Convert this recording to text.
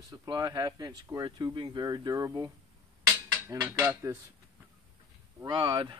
Supply half-inch square tubing, very durable. And I got this rod.